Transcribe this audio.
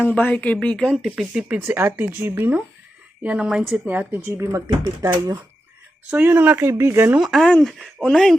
Ang bahay, kaibigan, tipid-tipid si Ate GB, no? Yan ang mindset ni Ate GB, magtipid tayo. So yun na nga, kaibigan, no? And unahin